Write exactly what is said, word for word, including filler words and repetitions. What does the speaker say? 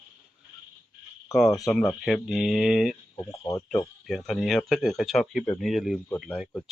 ก็สำหรับคลิปนี้ผมขอจบเพียงเท่านี้ครับ ถ้าเกิดใครชอบคลิปแบบนี้อย่าลืมกดไลค์กด